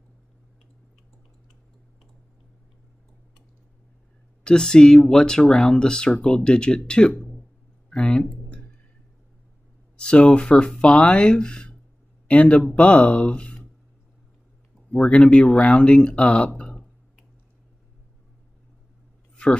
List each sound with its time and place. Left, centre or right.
4.5 s speech: centre
7.9 s clicking: centre
9.9 s speech: centre
15.0 s speech: left
19.4 s a sound: left